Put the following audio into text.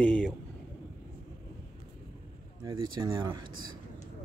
هي هذه تاني راحت.